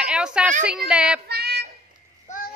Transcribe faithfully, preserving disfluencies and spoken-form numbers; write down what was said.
Elsa xinh đẹp.